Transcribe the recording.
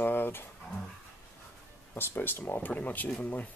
Side. I spaced them all pretty much evenly.